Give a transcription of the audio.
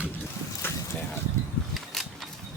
นี่ครับ